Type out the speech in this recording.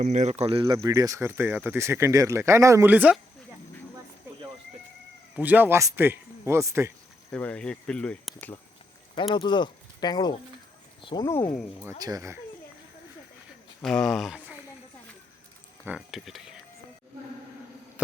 संगमनेर कॉलेजला BDS करते आता, ती सेकंड इयरला आहे. काय नाव आहे मुलीचं? पूजा वास्ते. वस्ते. हे बघा, हे एक पिल्लू आहे तिथलं. काय नाव तुझं? टँगळो. सोनू. अच्छा, हां हां, ठीक आहे, ठीक आहे.